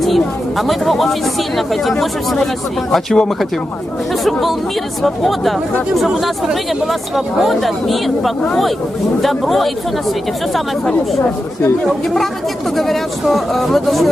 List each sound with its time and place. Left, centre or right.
0.0 s speech: centre